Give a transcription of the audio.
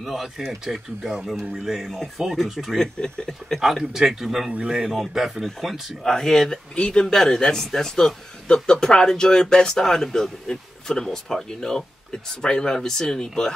No, I can't take you down memory lane on Fulton Street. I can take you memory lane on Bedford and Quincy. I hear that. Even better. That's the pride and joy of the Bed-Stuy in the building, for the most part, you know. It's right around the vicinity, but.